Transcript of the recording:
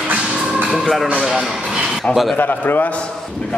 Un claro no vegano. Vamos a empezar las pruebas.